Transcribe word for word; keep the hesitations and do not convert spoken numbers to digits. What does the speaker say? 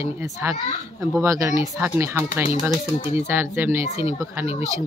Sak bubagrani sakni hamkraini bagui chwng tini jar jemne chini bwkhani bising.